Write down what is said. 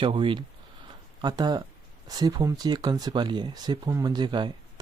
होईल. आता सेफ होमची एक कन्सेप्ट आली आहे. सेफ होम म्हणजे काय?